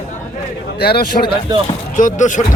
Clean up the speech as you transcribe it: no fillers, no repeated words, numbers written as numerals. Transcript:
1300 টাকা, 1400।